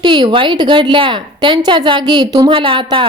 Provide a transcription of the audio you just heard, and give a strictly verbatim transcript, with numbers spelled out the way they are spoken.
वाईट घडल्या त्यांच्या जागी तुम्हाला आता.